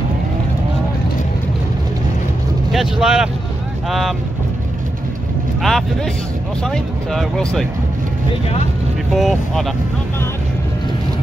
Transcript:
Catch you later. After this or something, so we'll see. Before, I don't know.